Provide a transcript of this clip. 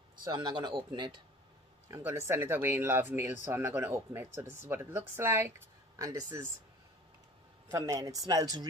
So I'm not going to open it. I'm going to send it away in love mail, so I'm not going to open it. So this is what it looks like. And this is for men. It smells